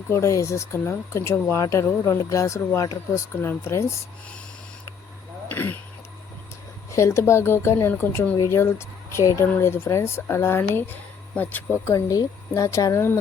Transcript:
కూడా వేసేసుకున్నాం. కొంచెం వాటరు, 2 గ్లాసులు వాటర్ పోసుకున్నాం ఫ్రెండ్స్. హెల్త్ బాగోక నేను కొంచెం వీడియోలు చేయటం లేదు ఫ్రెండ్స్, అలా అని మర్చిపోకండి. నా ఛానల్.